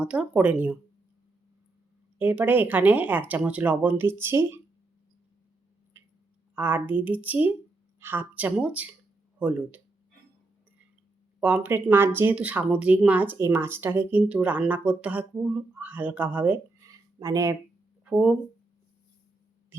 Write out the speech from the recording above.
মতো করে নিও। এরপরে এখানে 1 চামচ লবণ দিচ্ছি আর দিয়ে দিচ্ছি হাফ চামচ হলুদ। পমফ্রেট মাছ যেহেতু সামুদ্রিক মাছ, এই মাছটাকে কিন্তু রান্না করতে হয় খুব হালকাভাবে, মানে খুব।